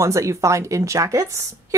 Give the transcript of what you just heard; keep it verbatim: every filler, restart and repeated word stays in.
Ones that you find in jackets.